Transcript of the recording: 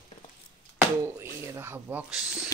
तो ये रहा बॉक्स।